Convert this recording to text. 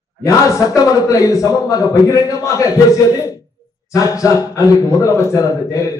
யார் சட்டமன்றத்தில் இது சம்பந்தமாக பகிரங்கமாக பேசியது? சாட்சாத் அன்றைக்கு முதலமைச்சர் அந்த ஜெயலலிதா.